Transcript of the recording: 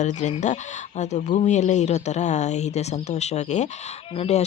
ಅದು ಭೂಮಿಯಲ್ಲೇ ಇರೋ ಥರ ಇದೆ ಸಂತೋಷವಾಗಿ. ನೋಡಿ.